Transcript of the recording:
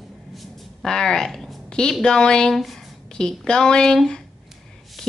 All right, keep going, keep going.